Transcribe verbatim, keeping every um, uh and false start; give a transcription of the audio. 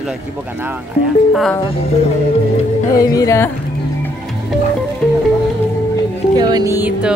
Los equipos ganaban allá. Ah. Ay, mira. Qué bonito.